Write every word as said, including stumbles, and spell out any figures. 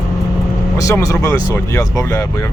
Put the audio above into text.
Ось ми зробили сотню. Я збавляю, бо я.